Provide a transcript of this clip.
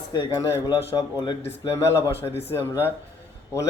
আজকে এখানে এগুলা সব ওলেড ডিসপ্লে মেলা বসাই দিছি আমরা। ওলেড।